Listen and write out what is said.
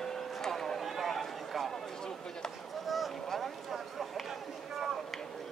茨城か。茨城か。